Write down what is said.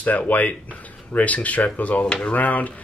That white racing stripe goes all the way around.